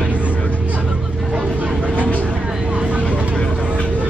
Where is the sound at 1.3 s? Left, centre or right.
Right.